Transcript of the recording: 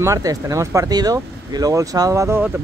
Martes tenemos partido y luego el sábado.